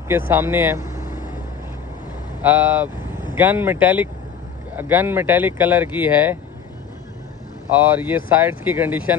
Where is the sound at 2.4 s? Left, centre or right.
Centre.